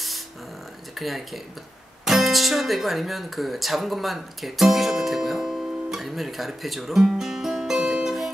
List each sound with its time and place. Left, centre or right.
0.9 s speech: centre